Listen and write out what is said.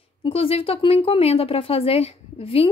Inclusive, tô com uma encomenda pra fazer.